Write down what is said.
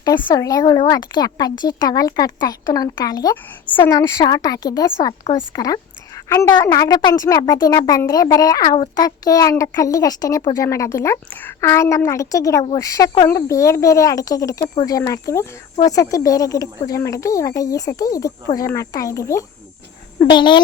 ಸೊಳ್ಳೆಗಳು, ಅದಕ್ಕೆ ಅಪ್ಪಾಜಿ ಟವಲ್ ಕಟ್ತಾ ಇತ್ತು ನನ್ನ ಕಾಲಿಗೆ. ಸೊ ನಾನು ಶಾರ್ಟ್ ಹಾಕಿದ್ದೆ, ಸೊ ಅದಕ್ಕೋಸ್ಕರ. ಆ್ಯಂಡ್ ನಾಗರ ಪಂಚಮಿ ಹಬ್ಬದ ದಿನ ಬಂದರೆ ಬರೀ ಆ ಹುತ್ತಕ್ಕೆ ಆ್ಯಂಡ್ ಕಲ್ಲಿಗಷ್ಟೇ ಪೂಜೆ ಮಾಡೋದಿಲ್ಲ. ನಮ್ಮ ಅಡಿಕೆ ಗಿಡ ವರ್ಷಕ್ಕೊಂದು ಬೇರೆ ಬೇರೆ ಅಡಿಕೆ ಗಿಡಕ್ಕೆ ಪೂಜೆ ಮಾಡ್ತೀವಿ. ಹೋದ ಸತಿ ಬೇರೆ ಗಿಡಕ್ಕೆ ಪೂಜೆ ಮಾಡಿದ್ವಿ, ಇವಾಗ ಈ ಸತಿ ಇದಕ್ಕೆ ಪೂಜೆ ಮಾಡ್ತಾ ಇದ್ದೀವಿ. ಬೆಳೆ.